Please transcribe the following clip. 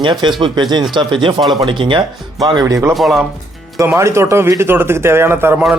Facebook பேஜையும் Insta பேஜையும் follow பண்ணிக்கிங்க. வாங்க வீடியோக்குள்ளே போகலாம். உங்கள் மாடி தோட்டம், வீட்டு தோட்டத்துக்கு தேவையான தரமான